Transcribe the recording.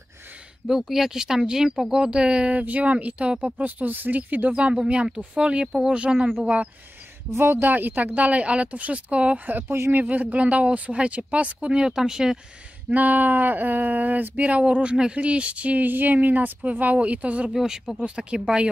Był jakiś tam dzień pogody, wzięłam i to po prostu zlikwidowałam, bo miałam tu folię położoną, była woda i tak dalej, ale to wszystko po zimie wyglądało, słuchajcie, paskudnie, tam się zbierało różnych liści, ziemi naspływało i to zrobiło się po prostu takie bajo.